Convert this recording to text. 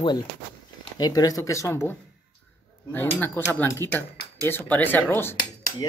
Ey, pero ¿esto qué son, vos? Hay unas cosas blanquitas. Eso parece arroz.